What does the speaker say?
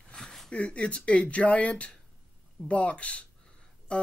It's a giant box.